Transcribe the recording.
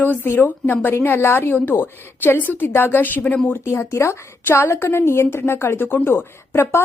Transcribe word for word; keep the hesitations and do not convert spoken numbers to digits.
Zero ನಂಬರಿನ ಲಾರಿಯೊಂದು ಚಲಿಸುತ್ತಿದ್ದಾಗ ಶಿವನಮೂರ್ತಿ ಹತ್ತಿರ ಚಾಲಕನ ನಿಯಂತ್ರಣ ಕಳೆದುಕೊಂಡು. ಪ್ರಪಾತ.